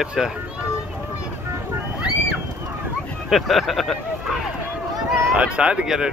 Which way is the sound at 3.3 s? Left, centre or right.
Centre.